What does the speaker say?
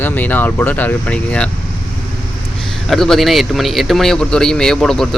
மெயினாக ஆல் போர்டை டார்கெட் பண்ணிக்கோங்க. அடுத்து பார்த்தீங்கன்னா 8 மணி. 8 மணியை பொறுத்த வரைக்கும் ஏ போர்டை பொறுத்த.